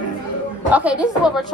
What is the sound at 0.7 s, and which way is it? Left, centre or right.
Speech, centre.